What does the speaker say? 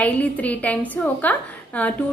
daily 3 times ఒక 2